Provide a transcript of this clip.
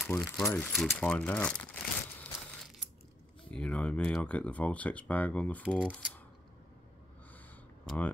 Coin phrase? We'll find out. You know me, I'll get the Voltex bag on the 4th. Alright,